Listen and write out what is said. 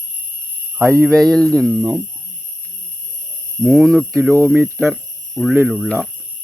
ഹൈവേയിൽ നിന്നും 3 കിലോമീറ്റർ ഉള്ളിലുള്ള.